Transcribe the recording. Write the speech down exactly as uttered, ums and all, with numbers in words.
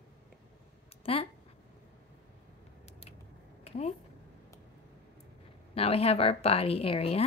That. Okay. Now we have our body area.